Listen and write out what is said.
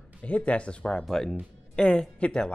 And hit that subscribe button and hit that like.